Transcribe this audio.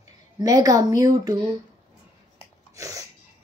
Mega Mewtwo.